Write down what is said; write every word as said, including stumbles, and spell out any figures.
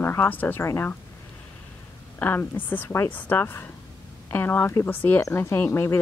Their hostas right now. Um, it's this white stuff, and a lot of people see it and they think maybe